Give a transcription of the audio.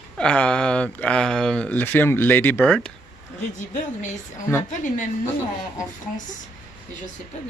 Le film Lady Bird? Lady Bird, mais on n'a pas les mêmes noms en France. Et je sais pas.